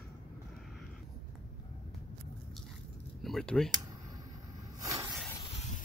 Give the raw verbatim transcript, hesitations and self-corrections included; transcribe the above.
Number three.